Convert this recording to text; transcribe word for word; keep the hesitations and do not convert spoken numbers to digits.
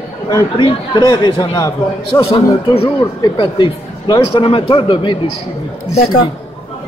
Un prix très raisonnable. Ça, ça m'a toujours épaté. Là, je suis un amateur de vin de Chili. Du D'accord. Chili.